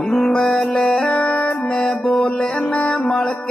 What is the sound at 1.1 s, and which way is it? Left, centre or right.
Music, left.